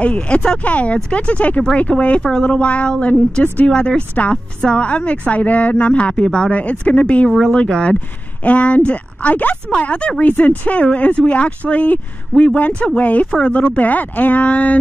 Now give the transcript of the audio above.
It's okay. It's good to take a break away for a little while and just do other stuff. So I'm excited and I'm happy about it. It's going to be really good. And I guess my other reason too is we went away for a little bit and